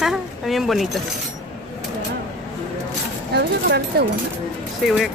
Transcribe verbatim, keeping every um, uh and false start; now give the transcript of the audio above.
Están bien bonitas. ¿Me vas a comprarte una? Sí, voy a